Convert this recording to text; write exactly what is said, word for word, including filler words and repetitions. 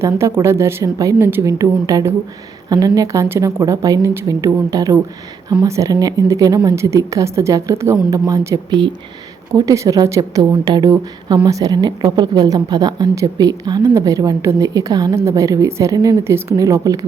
ఇదంతా కూడా దర్శన్ పైనుంచి వింటూ ఉంటాడు. అనన్య కాంచన కూడా పైనుంచి వింటూ ఉంటారు. అమ్మ శరణ్య, ఎందుకైనా మంచిది, కాస్త జాగ్రత్తగా ఉండమ్మా అని చెప్పి కోటేశ్వరరావు చెప్తూ ఉంటాడు. అమ్మ శరణ్య, లోపలికి వెళ్దాం పద అని చెప్పి ఆనంద భైరవి అంటుంది. ఇక ఆనంద భైరవి శరణ్యని తీసుకుని లోపలికి.